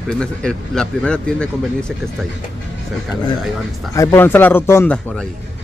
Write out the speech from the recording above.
La primera tienda de conveniencia que está ahí, cercana, ahí van a estar. Ahí por donde está la rotonda. Por ahí.